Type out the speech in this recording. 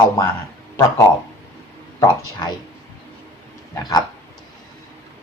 เอามาประกอบ ปรับใช้ นะครับ